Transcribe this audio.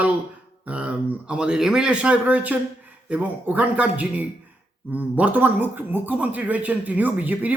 আমাদের এমএলএ সাহেব রয়েছেন এবং ওখানকার যিনি বর্তমান মুখ্যমন্ত্রী রয়েছেন তিনিও বিজেপিরই।